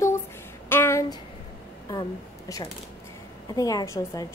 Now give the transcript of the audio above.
And a Sharpie. I think I actually said